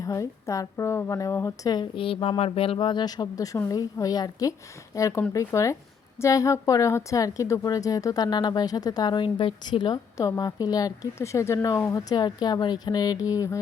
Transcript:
হয়। তারপরও মানে ও হচ্ছে এই মামার বেল বাজার শব্দ শুনলেই হয় আর কি, এরকমটাই করে। যাই হোক, পরে হচ্ছে আর কি দুপুরে যেহেতু তার নানা ভাইয়ের সাথে তারও ইনভাইট ছিল তো মাহফিলে আর কি, তো সেই জন্য ও হচ্ছে আর কি আবার এখানে রেডি হয়ে।